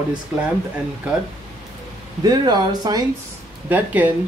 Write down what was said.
Is clamped and cut. There are signs that can